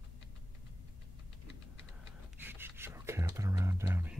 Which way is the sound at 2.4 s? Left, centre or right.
Centre.